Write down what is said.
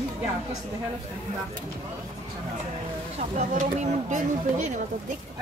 Ja, gisteren de helft en vandaag de andere helft. Ik snap wel waarom je moet dun moet beginnen, want dat dik.